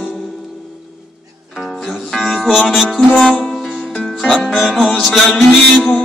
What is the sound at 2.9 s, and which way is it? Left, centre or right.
Music, centre.